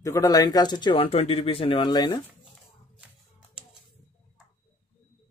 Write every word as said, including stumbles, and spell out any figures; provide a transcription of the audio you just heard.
ఇది కూడా line cost వచ్చి one twenty rupees అండి వన్ లైన్.